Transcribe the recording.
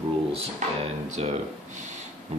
Rules, and